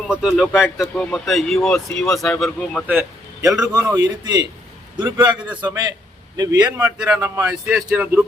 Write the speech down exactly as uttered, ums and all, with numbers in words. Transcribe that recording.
ಮತ್ತು ಲೋಕಾಯುಕ್ತಕ್ಕೂ ಮತ್ತು E O C O ಸಾಹೇಬರಿಗೂ ಮತ್ತು ಎಲ್ರಿಗೂ ಈ ರೀತಿ ದುರುಪಯೋಗ ಆಗಿದೆ ಸ್ವಾಮಿ. ನೀವು ಏನು ಮಾಡ್ತೀರಾ? ನಮ್ಮ S C S ಟಿನ ದುರುಪಯೋಗ.